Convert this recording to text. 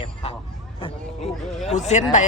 กูเซ็นใบ